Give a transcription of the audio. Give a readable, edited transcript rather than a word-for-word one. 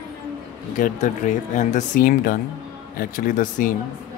Get the drape and the seam done, actually the seam.